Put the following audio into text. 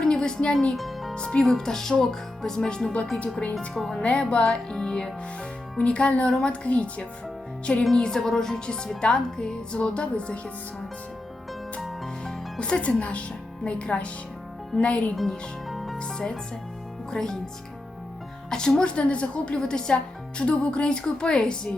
Весняні співи пташок, безмежну блакить українського неба і унікальний аромат квітів, чарівні й заворожуючі світанки, золотавий захід сонця. Усе це наше найкраще, найрідніше, все це українське. А чи можна не захоплюватися чудовою українською поезією?